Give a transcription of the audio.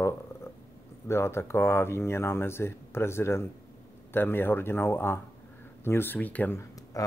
Byla taková výměna mezi prezidentem, jeho rodinou a Newsweekem.